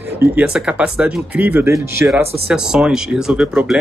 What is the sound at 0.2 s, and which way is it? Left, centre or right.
Speech, centre.